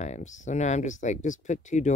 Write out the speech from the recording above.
So now I'm just like, just put two